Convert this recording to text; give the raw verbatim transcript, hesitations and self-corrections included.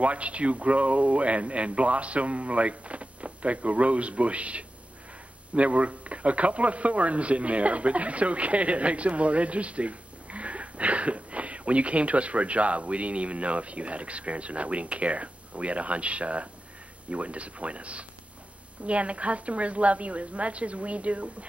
Watched you grow and, and blossom like, like a rose bush. There were a couple of thorns in there, but that's okay. It makes it more interesting. When you came to us for a job, we didn't even know if you had experience or not. We didn't care. We had a hunch uh, you wouldn't disappoint us. Yeah, and the customers love you as much as we do.